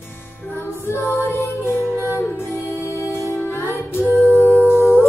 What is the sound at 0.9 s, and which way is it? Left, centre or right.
Music, left.